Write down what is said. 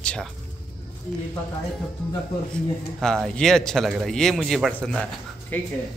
अच्छा, ये बताए तो पूरा कर दिए हैं। हाँ, ये अच्छा लग रहा है, ये मुझे पसंद आया। ठीक है।